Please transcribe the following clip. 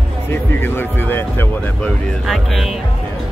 See if you can look through that and tell what that boat is. I can't.